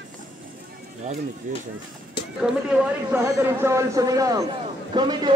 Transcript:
Committee వారికి సహకరించవలసిందిగా committee.